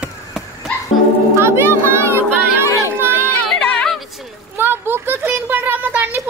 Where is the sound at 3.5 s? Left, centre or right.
Left.